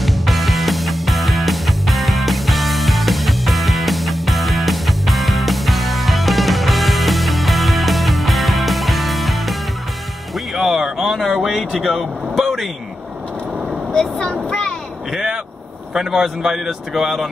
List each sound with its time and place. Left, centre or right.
0.0 s music: centre
13.9 s speech: centre
15.1 s vehicle: centre
15.9 s speech: centre